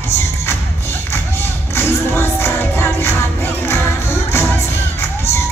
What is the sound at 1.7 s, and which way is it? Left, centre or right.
Music, left.